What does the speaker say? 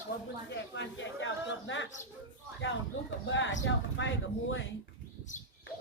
ขอบุญแจกวันแจกเจ้าจบนะ เจ้าลูกกับบ้าเจ้าก็ไปกับมวย